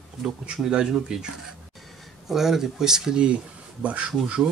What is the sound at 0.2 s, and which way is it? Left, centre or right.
Speech, centre.